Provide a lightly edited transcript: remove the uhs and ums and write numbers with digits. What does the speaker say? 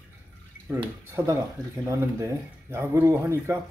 사다가 이렇게 놨는데 약으로 하니까.